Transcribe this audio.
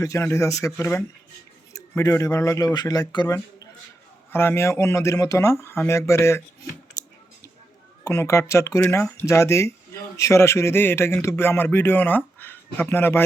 চ্যানেলটি সাবস্ক্রাইব করবেন, ভিডিওটি ভালো লাগলে অবশ্যই লাইক করবেন। আর আমি অন্যদের মতো না, আমি একবারে কোনো কাটচাট করি না, যা দিই সরাসরি দিই। এটা কিন্তু আমার ভিডিও না, আপনারা।